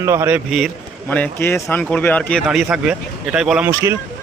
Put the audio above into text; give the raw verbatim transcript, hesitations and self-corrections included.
হারে ভিড়, মানে কে স্নান করবে আর কে দাঁড়িয়ে থাকবে এটাই বলা মুশকিল।